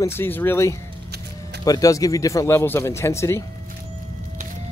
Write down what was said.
Frequencies really, but it does give you different levels of intensity.